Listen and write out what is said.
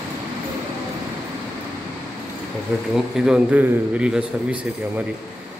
Bedroom. இது வந்து வெளியில் சர்வீஸ் ஏரியா மாதிரி.